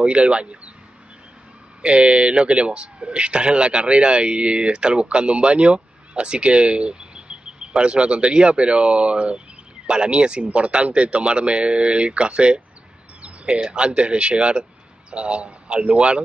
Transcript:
Ir al baño. No queremos estar en la carrera y estar buscando un baño, así que parece una tontería, pero para mí es importante tomarme el café antes de llegar al lugar.